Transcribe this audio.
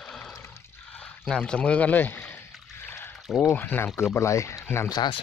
น้ำเสมอกันเลย โอ้ น้ำเกือบบ่ไหล น้ำสระ